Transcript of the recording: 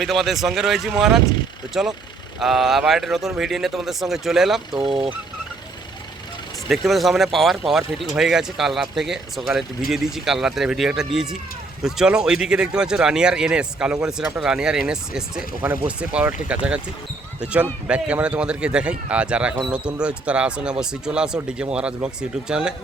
আমি তোমাদের সঙ্গে রয়েছি মহারাজ। তো চলো আবার একটা নতুন ভিডিও নিয়ে তোমাদের সঙ্গে চলে এলাম। তো দেখতে পাচ্ছ সামনে পাওয়ার ফিটিং হয়ে গেছে কাল রাত থেকে। সকালে একটু ভিডিও দিয়েছি, কাল রাত্রে ভিডিও একটা দিয়েছি। তো চলো ওইদিকে দেখতে পাচ্ছ রানিয়ার এনএস, কালো করে সেটা রানিয়ার এনএস এসছে, ওখানে বসছে পাওয়ার ঠিক কাছাকাছি। তো চল ব্যাক ক্যামেরা তোমাদেরকে দেখাই। আর যারা এখন নতুন রয়েছে তারা আসুন, অবশ্যই চলে আসো ডিজে মহারাজ ব্লগস ইউটিউব চ্যানেলে।